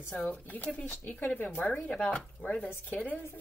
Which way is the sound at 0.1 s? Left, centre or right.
Left.